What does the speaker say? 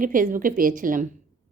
ফেসবুকে পেয়েছিলাম।